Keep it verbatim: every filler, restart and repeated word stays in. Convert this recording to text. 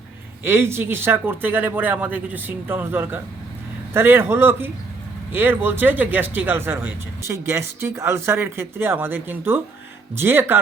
এই চিকিৎসা করতে গেলে পরে আমাদের কিছু সিমটমস দরকার। তাহলে এর হলো কি, এর বলছে যে গ্যাস্ট্রিক আলসার হয়েছে। সেই গ্যাস্ট্রিক আলসারের ক্ষেত্রে আমাদের কিন্তু যে।